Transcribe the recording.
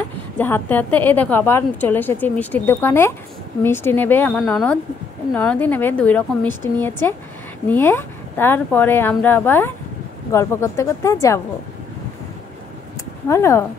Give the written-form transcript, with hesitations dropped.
যে হাঁটতে হাঁটতে এই দেখো আবার চলে এসেছি মিষ্টির দোকানে। মিষ্টি নেবে আমার ননদ, ননদই নেবে, দুই রকম মিষ্টি নিয়েছে। নিয়ে তারপরে আমরা আবার গল্প করতে করতে যাব, বলো।